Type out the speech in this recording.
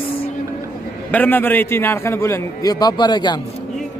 Birma-bir ayting narxini bo'lin. Yo, babbar ekan.